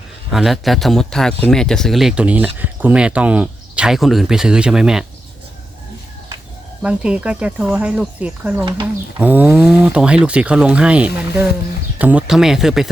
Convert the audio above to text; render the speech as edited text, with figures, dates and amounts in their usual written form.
แล้วสมมติถ้าคุณแม่จะซื้อเลขตัวนี้น่ะ คุณแม่ต้องใช้คนอื่นไปซื้อใช่ไหมแม่ บางทีก็จะโทรให้ลูกศิษย์เขาลงให้ อ๋อต้องให้ลูกศิษย์เขาลงให้ เหมือนเดิม สมมติถ้าแม่ซื้อไป